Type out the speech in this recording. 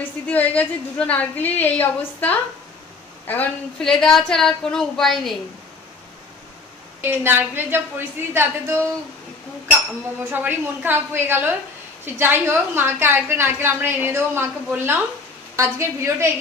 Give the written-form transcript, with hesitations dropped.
পরিস্থিতি হয়ে গেছে, দুটো নারকেলই এই অবস্থা, এখন ফেলে দেওয়া ছাড়া আর কোনো উপায় নেই। নারকেলের যা পরিস্থিতি তাতে তো খুব সবারই মন খারাপ হয়ে গেল। সে যাই হোক, মাকে আরেকটা নারকেল আমরা এনে দেবো, মাকে বললাম। আজকের ভিডিওটা।